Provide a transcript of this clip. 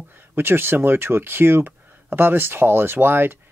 which are similar to a cube, about as tall as wide.